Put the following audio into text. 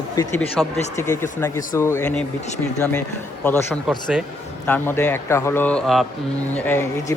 পৃথিবীর সব দেশ থেকে কিছু না কিছু এনে ব্রিটিশ মিউজিয়ামে প্রদর্শন করছে। তার মধ্যে একটা হলো ইজিপ্ট।